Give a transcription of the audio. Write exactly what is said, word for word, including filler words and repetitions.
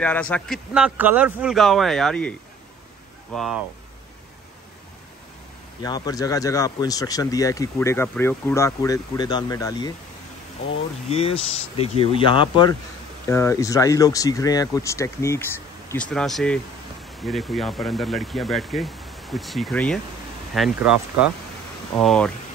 प्यारा सा, कितना कलरफुल गांव है यार ये, वाह। यहाँ पर जगह जगह आपको इंस्ट्रक्शन दिया है कि कूड़े का प्रयोग, कूड़ा कूड़े कूड़ेदान में डालिए। और ये देखिए यहाँ पर इजरायली लोग सीख रहे हैं कुछ टेक्निक्स किस तरह से। ये देखो यहाँ पर अंदर लड़कियाँ बैठ के कुछ सीख रही हैं हैंड क्राफ्ट का। और।